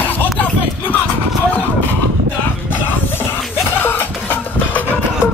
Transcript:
Outra vez,